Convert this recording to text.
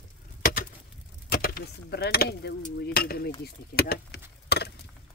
بس برانه ده و یه دمه دیست نکنه.